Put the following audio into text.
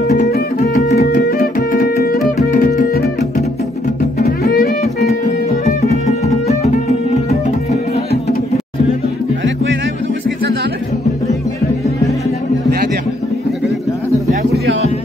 अरे कोई नहीं, वो तो मुश्किल चल जाना। दिया।